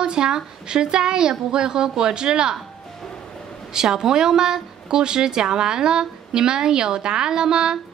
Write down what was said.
强是再也不会喝果汁了。小朋友们，故事讲完了，你们有答案了吗？